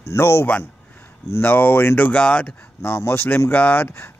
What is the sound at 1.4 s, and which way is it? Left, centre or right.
Speech, left.